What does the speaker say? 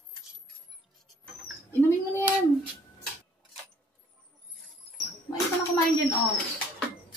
Inumin mo na yan. Kumain ka na kumain dyan, oh.